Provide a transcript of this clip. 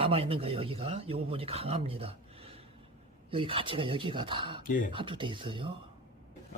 남아있는 거예요. 여기가 이 부분이 강합니다. 여기 가치가 여기가 다 예. 합축돼 있어요.